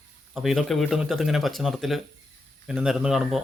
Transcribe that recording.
അപ്പോൾ ഇതൊക്കെ വീട്ടുമുറ്റത്ത് ഇങ്ങനെ പച്ച നിറത്തിൽ ഇങ്ങനെ നിരന്ന് കാണുമ്പോൾ.